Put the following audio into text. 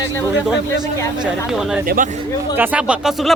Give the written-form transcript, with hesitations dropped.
दोन दोन शर्ती होणार आहे. ते बघ कसा बकासूरला.